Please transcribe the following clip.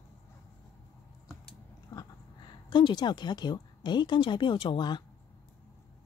啊，跟住之後翹一翹，跟住喺邊度做啊？